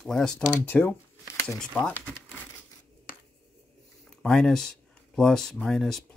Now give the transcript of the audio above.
Last time too. Same spot. Minus, plus, minus,